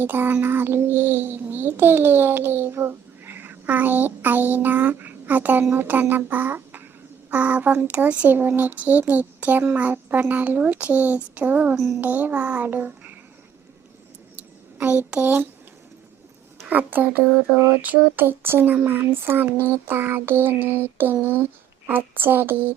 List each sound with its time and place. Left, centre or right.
0.0 s a child's voice: right
14.8 s a child's voice: right
16.6 s a child's voice: right
20.4 s a sound: right
21.8 s a child's voice: right